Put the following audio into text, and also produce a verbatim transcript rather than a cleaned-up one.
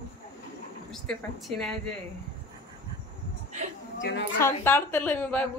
বুঝতে পারছি না যে। ᱥᱟᱱᱛᱟᱲ ᱛᱮ ᱞᱟᱹᱭ ᱢᱮ, ᱵᱟᱭ।